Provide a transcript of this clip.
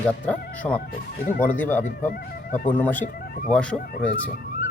যাত্রা সমাপ্ত। এদিন বলদেব আবির্ভাব বা পূর্ণমাসিক উপবাসও রয়েছে।